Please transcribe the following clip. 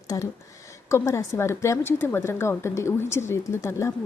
కుంభరాశి వారు ప్రేమ జీవితం మధురంగా ఉంటుంది. ఊహించిన రీతిలో ధనలాభం.